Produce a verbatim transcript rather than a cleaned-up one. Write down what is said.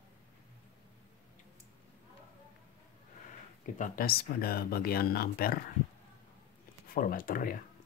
Kita tes pada bagian ampere voltmeter ya.